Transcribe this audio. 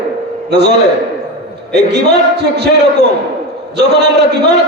না জ্বলে? এই গীবত ঠিক সেই রকম, যখন আমরা গীবত